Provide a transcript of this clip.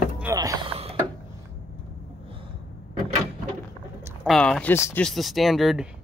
Just the standard.